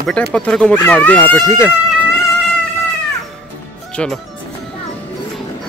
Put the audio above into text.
बेटा पत्थर को मत मार दे यहाँ पे, ठीक है? चलो।